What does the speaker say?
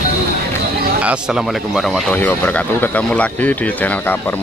Assalamualaikum warahmatullahi wabarakatuh. Ketemu lagi di channel Kabar.